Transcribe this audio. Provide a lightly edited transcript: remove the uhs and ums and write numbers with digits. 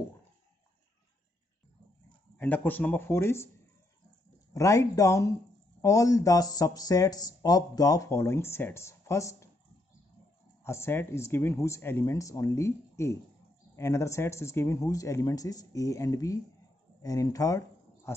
And the question number 4 is, write down all the subsets of the following sets. First, a set is given whose elements only A. Another set is given whose elements is A and B. And in third, a